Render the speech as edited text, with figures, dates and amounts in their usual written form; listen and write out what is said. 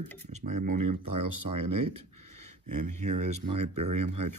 There's my ammonium thiocyanate, and here is my barium hydroxide.